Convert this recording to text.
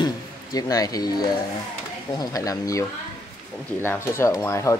Chiếc này thì cũng không phải làm nhiều, cũng chỉ làm sơ sơ ở ngoài thôi.